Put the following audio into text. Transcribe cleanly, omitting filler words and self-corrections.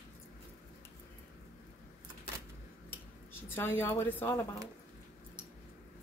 She telling y'all what it's all about.